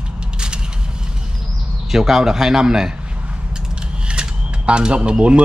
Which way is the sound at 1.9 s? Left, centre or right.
Centre.